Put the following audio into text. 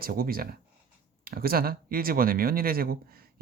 제곱이잖아. 아, 그잖아. 1 집어넣으면 1의 제곱,